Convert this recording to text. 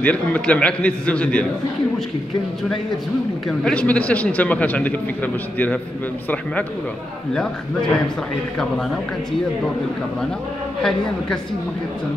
ديالك ممثلة معاك نيت الزوجة ديالك. فين كاين المشكل؟ كاين ثنائيات زوينين كانوا. علاش ما درتهاش انت؟ ما كانش عندك الفكرة باش ديرها في المسرح معاك ولا؟ لا، خدمت معايا مسرحية الكابرانه وكانت هي الدور ديال الكابرانه. حاليا ال casting ما.